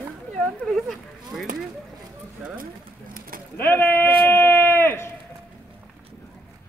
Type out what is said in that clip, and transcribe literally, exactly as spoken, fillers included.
Yeah, please. Really? Lövés!